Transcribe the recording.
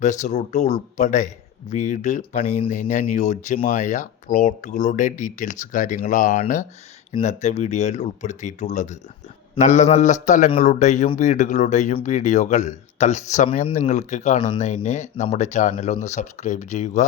Bus route ഉൾപ്പെടെ വീട് പണിയുന്നതിന് അനുയോജ്യമായ പ്ലോട്ടുകളുടെ ഡീറ്റെയിൽസ് കാര്യങ്ങളാണ് ഇന്നത്തെ വീഡിയോയിൽ ഉൾപ്പെടുത്തിയിട്ടുള്ളത്. നല്ല നല്ല സ്ഥലങ്ങളുടെയും വീടുകളുടെയും വീഡിയോകൾ തത്സമയം നിങ്ങൾക്ക് കാണുന്നതിന് നമ്മുടെ ചാനലൊന്ന് സബ്സ്ക്രൈബ് ചെയ്യുക.